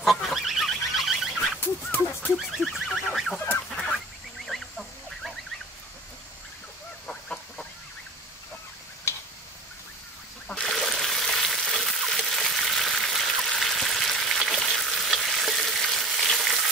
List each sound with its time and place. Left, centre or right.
0.0 s goose: centre
1.6 s dog: left
2.6 s goose: centre
4.5 s fowl: centre
7.1 s a sound: centre
10.6 s frying: centre